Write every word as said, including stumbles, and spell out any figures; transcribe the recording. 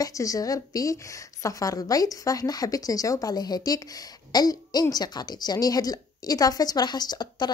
تجي غير بصفار البيض. فهنا حبيت نجاوب على هذيك الانتقادات، يعني هاد الاضافات ما راحش تأثر.